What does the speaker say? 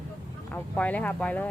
เอาปล่อยเลยค่ะ ปล่อยเลย